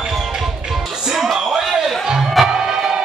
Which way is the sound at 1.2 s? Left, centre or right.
Centre.